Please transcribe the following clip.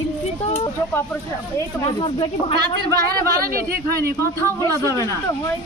চোখ অপারেশন এই তো কাচের বাইরে বাড়ানি ঠিক হয়নি, কথাও বলা যাবে না।